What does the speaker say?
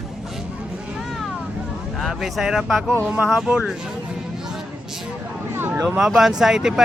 Sabi sa hirap ako, humahabol. Lumaban sa 85.